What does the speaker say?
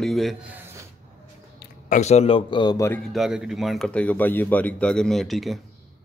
हुए। अक्सर लोग बारीक धागे की डिमांड करते हैं कि भाई ये बारीक धागे में है, ठीक है।